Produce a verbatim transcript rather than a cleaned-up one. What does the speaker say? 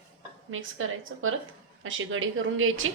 Mix करायचं, परत अशी घडी करून घ्यायची.